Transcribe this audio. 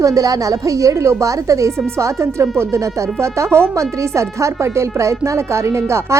1947లో భారతదేశం స్వాతంత్ర్యం పొందిన తరువాత హోంమంత్రి సర్దార్ పటేల్ ప్రయత్నాల కారణంగా.